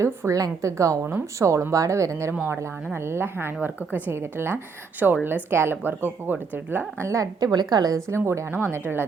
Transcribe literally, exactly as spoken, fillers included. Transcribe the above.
ഒരു full length ഗൗണും ഷോളും പാടെ വരുന്നൊരു മോഡലാണ്. നല്ല ഹാൻഡ് വർക്കൊക്കെ ചെയ്തിട്ടുള്ള, ഷോളിൽ സ്കാലപ്പ് വർക്കൊക്കെ കൊടുത്തിട്ടുള്ള നല്ല അടിപൊളി കളേഴ്സിലും കൂടിയാണ് വന്നിട്ടുള്ളത്.